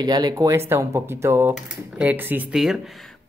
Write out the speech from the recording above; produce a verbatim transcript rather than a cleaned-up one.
Ya le cuesta un poquito existir.